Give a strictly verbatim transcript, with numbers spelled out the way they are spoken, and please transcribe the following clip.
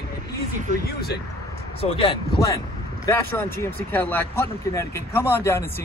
And easy for using. So again, Glenn, Vashon G M C Cadillac, Putnam, Connecticut. Come on down and see.